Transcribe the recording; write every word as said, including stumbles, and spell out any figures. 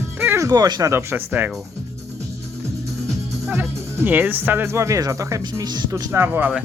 To już głośna do przesteru. Ale nie jest wcale zła wieża. Trochę brzmi sztucznawo, ale.